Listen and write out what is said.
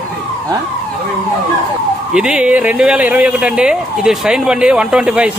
ఆ? ఇది 2021 అండి. ఇది షైన్ బండి, 125.